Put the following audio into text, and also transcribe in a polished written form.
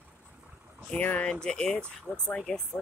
And it looks like it slipped.